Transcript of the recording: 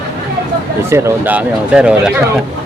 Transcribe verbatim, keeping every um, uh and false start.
Si sir, oh, dami oh, sir, oh.